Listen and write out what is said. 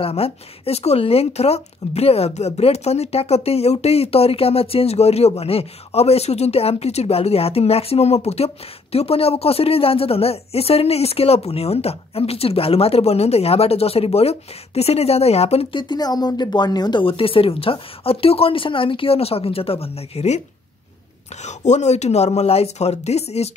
बेलामा यसको लेन्थ र ब्रेड्थ पनि ट्याक्क त्यही एउटै तरिकामा चेन्ज गरियो भने अब यसको जुन त्यो एम्प्लिच्युड भ्यालु यहाँ चाहिँ म्याक्सिमममा पुग्थ्यो, त्यो पनि अब कसरी नै जान्छ त भन्दा यसरी नै स्केल अप हुने हो नि त। एम्प्लिच्युड भ्यालु मात्रै बढ्ने हो नि त। यहाँबाट जसरी बढ्यो त्यसरी नै जाँदा यहाँ पनि त्यति नै अमाउन्टले बढ्ने हो नि त। हो, त्यसरी हुन्छ। त्यो कन्डिसनमा हामी के गर्न सकिन्छ त भन्दाखेरि, one way to normalize for this is.